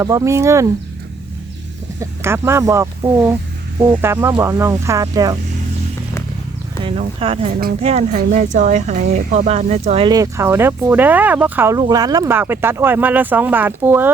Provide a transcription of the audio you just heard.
บ่มีเงิน กลับมาบอกปู่ ปู่กลับมาบอกน้องคาดแล้ว ให้น้องคาดให้น้องแท่นให้แม่จอยให้พ่อบ้านแม่จอยเลขเขาเด้อปู่เด้อบ่เขาลูกหลานลำบากไปตัดอ้อยมาละ2 บาทปู่เอ้